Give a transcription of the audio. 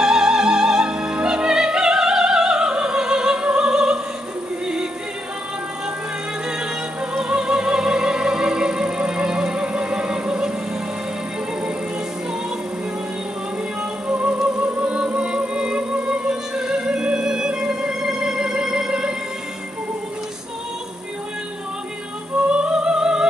Mi chiamo fedeltà, uno soffio è la mia voce, uno soffio è la mia voce.